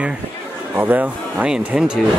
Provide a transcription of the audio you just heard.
Although, I intend to.